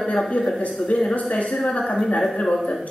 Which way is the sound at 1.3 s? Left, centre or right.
Left.